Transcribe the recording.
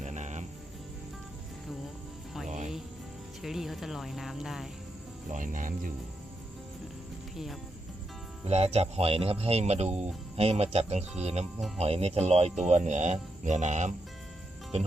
เหนือน้ำ ดูหอยเชอรี่เขาจะลอยน้ำได้ ลอยน้ำอยู่ เพียบ เวลาจับหอยนะครับให้มาดูให้มาจับกลางคืนนะเพราะหอยเนี่ยจะลอยตัวเหนือน้ำเป็น